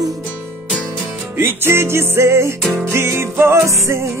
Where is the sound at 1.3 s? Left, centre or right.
Right.